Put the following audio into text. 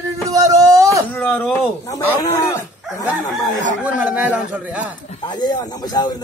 நின்னுடுவாரோ? நம்ம ஊர் மேல மேலான்னு சொல்றியா? அதே நம்ம சாவு.